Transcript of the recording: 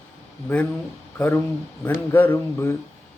மென்கரும்பு.